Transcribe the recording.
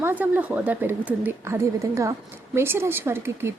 సమాజంలో హోదా పెరుగుతుంది. అదేవిధంగా మేషరాశి వారికి కీర్తి.